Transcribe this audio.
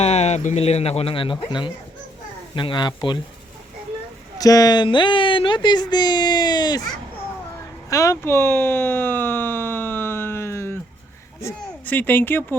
Bumili rin ako ng ano, ng apple. Janan, what is this? Apple. Say thank you po.